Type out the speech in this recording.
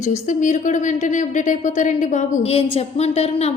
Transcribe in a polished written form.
చూస్తే మీరు కూడా వెంటనే అప్డేట్ అయిపోతారండి బాబు. ఏం చెప్పమంటారు నా.